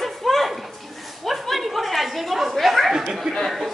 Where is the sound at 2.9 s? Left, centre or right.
Centre.